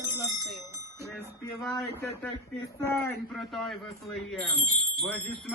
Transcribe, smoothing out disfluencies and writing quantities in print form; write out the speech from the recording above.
Властиво. Не співайте тих пісень про той Вифлеєм, бо зі